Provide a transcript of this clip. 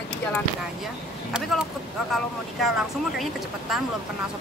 Jalanin aja. Tapi kalau mau nikah langsung mah kayaknya kecepetan, belum kenal.